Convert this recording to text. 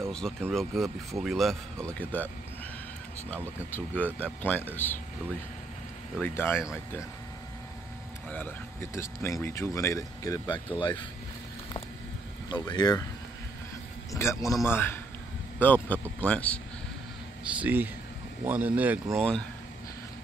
That was looking real good before we left, but look at that. It's not looking too good. That plant is really, really dying right there. I gotta get this thing rejuvenated, get it back to life. Over here, got one of my bell pepper plants. See one in there growing.